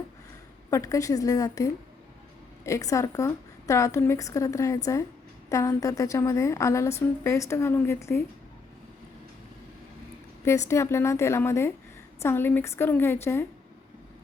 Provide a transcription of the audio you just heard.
पटकन शिजले जातील. एकसारखं तळातून मिक्स करत राहायचं आहे. त्यानंतर त्याच्यामध्ये आलं लसूण पेस्ट घालून घेतली. पेस्टही आपल्याला तेलामध्ये चांगली मिक्स करून घ्यायची आहे.